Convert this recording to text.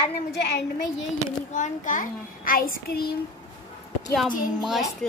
ने मुझे एंड में ये यूनिकॉर्न का आइसक्रीम क्या मस्त।